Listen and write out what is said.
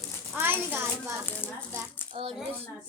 Aynı galiba. Da. Olabilir.